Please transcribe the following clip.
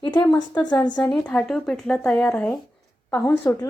इथे मस्त झणझणीत हाटीव पिठलं तयार आहे. पाहून सुटलं.